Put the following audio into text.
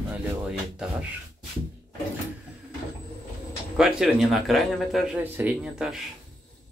Нулевой этаж. Квартира не на крайнем этаже, средний этаж.